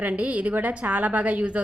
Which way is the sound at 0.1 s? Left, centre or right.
Right.